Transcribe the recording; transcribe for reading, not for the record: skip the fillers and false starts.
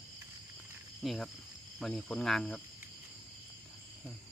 นี่ครับวันนี้ผลงานครับ